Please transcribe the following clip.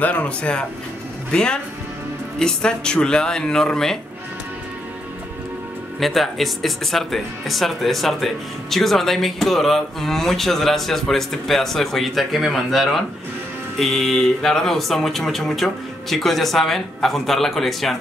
O sea, vean esta chulada enorme. Neta, es arte, es arte, es arte. Chicos de Bandai México, de verdad, muchas gracias por este pedazo de joyita que me mandaron. Y la verdad me gustó mucho, mucho, mucho. Chicos, ya saben, a juntar la colección.